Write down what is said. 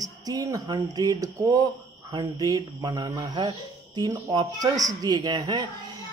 1600 को 100 बनाना है। तीन ऑप्शंस दिए गए हैं।